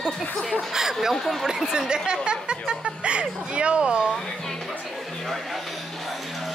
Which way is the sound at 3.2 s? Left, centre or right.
Right.